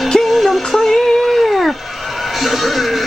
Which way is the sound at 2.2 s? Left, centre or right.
Centre.